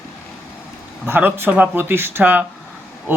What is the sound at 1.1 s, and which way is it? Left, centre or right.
Speech, right.